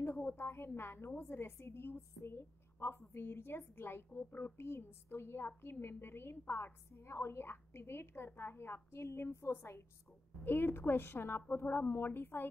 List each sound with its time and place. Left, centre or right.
0.0 s a woman's voice: left